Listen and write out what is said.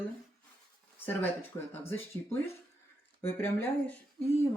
Серветочкою так защіпуєш, випрямляєш і.